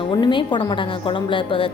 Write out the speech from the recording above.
ஒன்றுமே போட மாட்டாங்க குழம்புல. இப்போ.